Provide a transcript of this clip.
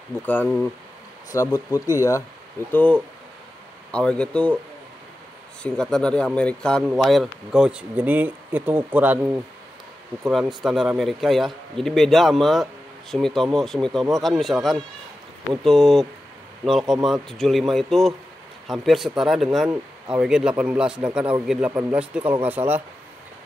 Bukan serabut putih ya. Itu AWG itu singkatan dari American Wire Gauge. Jadi itu ukuran standar Amerika ya. Jadi beda sama Sumitomo. Sumitomo kan misalkan untuk 0,75 itu hampir setara dengan AWG 18, sedangkan AWG 18 itu kalau nggak salah